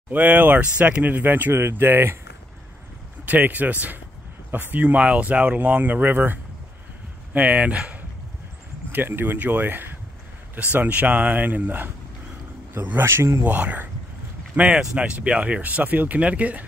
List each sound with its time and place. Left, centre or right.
0.1 s speech: right
0.6 s speech: right
1.5 s speech: right
3.3 s speech: right
8.9 s speech: right
13.0 s speech: right
13.4 s speech: right